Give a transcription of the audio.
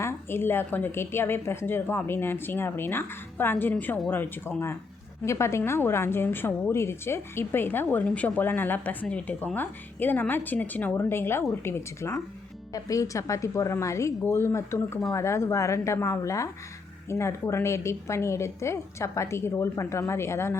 இல்லை கொஞ்சம் கெட்டியாகவே பிசைஞ்சிருக்கோம் அப்படின்னு நினச்சிங்க அப்படின்னா ஒரு 5 நிமிஷம் ஊற வச்சுக்கோங்க. இங்கே பார்த்தீங்கன்னா ஒரு 5 நிமிஷம் ஊறிடுச்சு. இப்போ இதை ஒரு நிமிஷம் போல் நல்லா பிசைஞ்சு விட்டுக்கோங்க. இதை நம்ம சின்ன சின்ன உருண்டைகளை உருட்டி வச்சுக்கலாம். எப்பயும் சப்பாத்தி போடுற மாதிரி கோதுமை துணுக்கு மாவு, அதாவது வறண்ட மாவில் இந்த உருண்டையை டிப் பண்ணி எடுத்து சப்பாத்திக்கு ரோல் பண்ணுற மாதிரி, அதாவது.